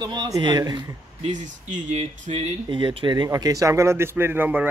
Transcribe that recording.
Yeah. And this is EJ Trading. EJ Trading. Okay, so I'm gonna display the number.